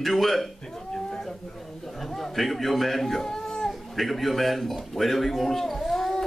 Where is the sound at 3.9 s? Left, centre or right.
Centre.